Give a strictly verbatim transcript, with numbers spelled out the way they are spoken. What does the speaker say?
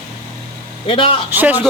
এটা শেষ।